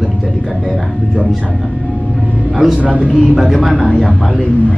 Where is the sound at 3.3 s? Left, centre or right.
Centre.